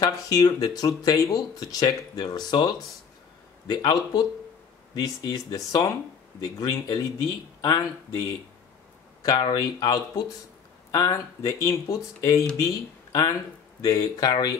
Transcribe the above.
Have here the truth table to check the results. The output, this is the sum, the green LED, and the carry outputs, and the inputs A, B, and the carry.